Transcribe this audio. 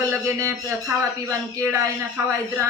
લગે ને ખાવા પીવાનું કેળા એના ખાવા ઇધરા.